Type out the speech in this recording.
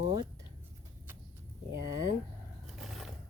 Yan.